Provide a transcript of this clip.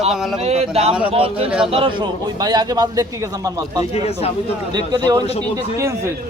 আপনি দাম বলছেন 1700, ওই ভাই আগে মাছ দেখতে গেছে আমার মাছ দেখে গেছে, আমি তো দেখতে দিয়ে ওই তিনটে কিনছে।